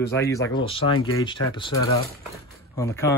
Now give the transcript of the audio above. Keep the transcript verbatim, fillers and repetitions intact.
Is I use like a little sine gauge type of setup on the con.